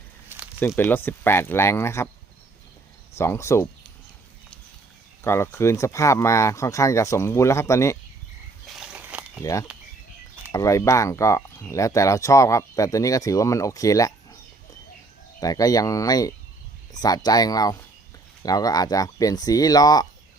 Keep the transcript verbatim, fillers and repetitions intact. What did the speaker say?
ซึ่งเป็นรถ สิบแปด แรงนะครับ สอง สูบ ก็เราคืนสภาพมาค่อนข้างจะสมบูรณ์แล้วครับตอนนี้ เหลืออะไรบ้างก็แล้วแต่เราชอบครับ แต่ตัวนี้ก็ถือว่ามันโอเคแล้ว แต่ก็ยังไม่สะใจของเรา เราก็อาจจะเปลี่ยนสีล้อ